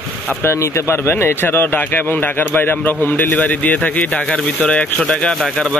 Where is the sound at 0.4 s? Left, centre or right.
Left.